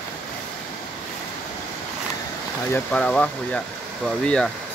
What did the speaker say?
Allá para abajo ya todavía.